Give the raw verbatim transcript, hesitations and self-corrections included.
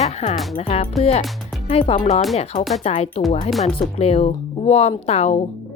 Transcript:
ห่างนะคะ เพื่อให้ความร้อนเนี่ยเขากระจายตัวให้มันสุกเร็ว วอร์มเตา